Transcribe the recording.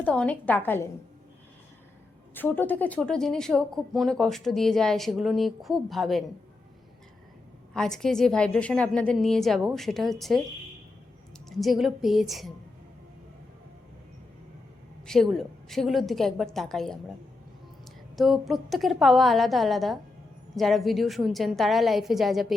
তো অনেক তাকালেন, ছোট থেকে ছোট জিনিসও খুব মনে কষ্ট দিয়ে যায়, সেগুলো নিয়ে খুব ভাবেন। আজকে যে ভাইব্রেশন আপনাদের নিয়ে যাব সেটা হচ্ছে যেগুলো পেয়েছেন সেগুলোর দিকে একবার তাকাই আমরা। তো প্রত্যেকের পাওয়া আলাদা আলাদা। যারা ভিডিও শুনছেন তারা লাইফে যা যা।